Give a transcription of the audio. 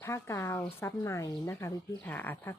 ผ้ากาวซับในนะคะพี่ๆค่ะอัดผ้า